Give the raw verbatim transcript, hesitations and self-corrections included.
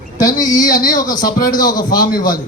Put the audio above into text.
Ten ఈ అని ఒక సపరేట్గా ఒక ఫామ్ ఇవ్వాలి.